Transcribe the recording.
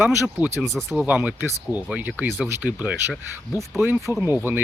Сам же Путін, за словами Пєскова, який завжди бреше, був проінформований.